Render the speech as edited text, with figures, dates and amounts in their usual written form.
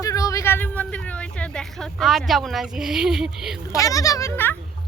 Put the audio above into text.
রবি কালী মন্দির ওইটা দেখা হতে আর যাবো না আজকে। কেন যাবেন না?